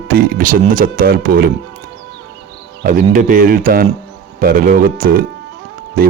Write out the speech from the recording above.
വിശന്ന് ചത്താൽ പോലും അതിന്റെ പേരിൽ താൻ പരലോകത്ത്.